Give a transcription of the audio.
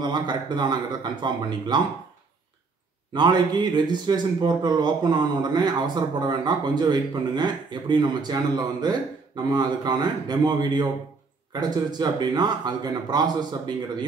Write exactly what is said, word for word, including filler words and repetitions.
அதெல்லாம் correct தானாங்கிறத confirm பண்ணிக்கலாம். நாளைக்கு registration portal open ஆன உடனே அவசரப்பட வேண்டாம், கொஞ்சம் வெயிட் பண்ணுங்கள். எப்படியும் நம்ம சேனலில் வந்து நம்ம அதுக்கான டெமோ வீடியோ கிடச்சிருச்சு அப்படின்னா அதுக்கான ப்ராசஸ் அப்படிங்கிறதையும்.